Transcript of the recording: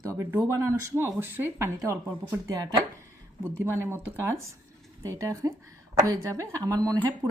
তবে ডো বানানোর সময় অবশ্যই পানিটা অল্প অল্প করে দেওয়াটাই বুদ্ধিমানের মতো কাজ। তো এটা হয়ে যাবে। আমার মনে হয় পুরো।